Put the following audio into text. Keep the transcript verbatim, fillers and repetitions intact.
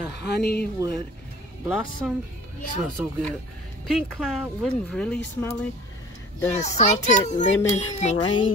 The Honeywood Blossom yeah. Smells so good. Pink Cloud wasn't really smelly. The salted lemon meringue.